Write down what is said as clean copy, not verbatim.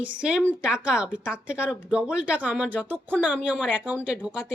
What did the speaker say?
Same টাকা, তার থেকে আরও ডবল টাকা আমার যতক্ষণ না আমি আমার অ্যাকাউন্টে ঢোকাতে।